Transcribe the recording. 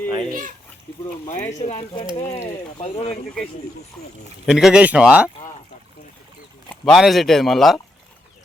ఇప్పుడు మహేష్ దానికంటే 10 రోజులు వెనకకేసింది. వెనుకకేసినావా? బాగానే సెట్ అయ్యింది మళ్ళా.